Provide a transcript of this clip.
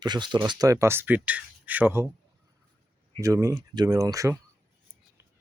প্রশস্ত রাস্তায় 5 ফিট সহ জমির অংশ।